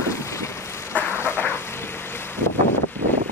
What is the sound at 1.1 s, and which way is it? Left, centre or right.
Vehicle, left.